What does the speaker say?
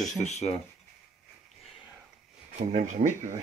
Das, komm, nimm's mit.